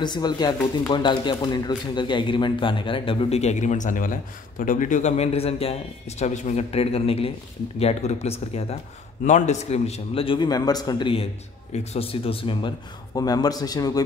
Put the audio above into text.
Principal क्या है, 2-3 point डाल के अपन इंट्रोडक्शन करके एग्रीमेंट पे आने का है। WTO के एग्रीमेंट्स आने वाला है। तो WTO का मेन रीजन क्या है, एस्टैब्लिशमेंट का ट्रेड करने के लिए गैट को रिप्लेस करके आया था। नॉन डिस्क्रिमिनेशन, मतलब जो भी मेंबर्स कंट्री है 180-200 मेंबर, वो मेंबर्स नेशन में कोई।